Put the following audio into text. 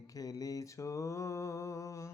খেলিছ।